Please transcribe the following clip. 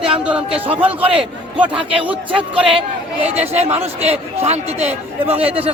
আন্দোলনকে সফল করে কোঠাকে উচ্ছেদ করে এই দেশের মানুষকে শান্তিতে এবং এই দেশের।